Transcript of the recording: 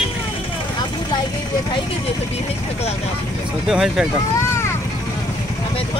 सद्य होई फेंक।